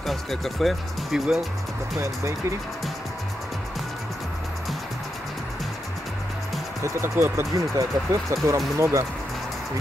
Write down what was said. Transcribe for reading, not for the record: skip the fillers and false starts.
Американское кафе Pivel Cafe and Bakery. Это такое продвинутое кафе, в котором много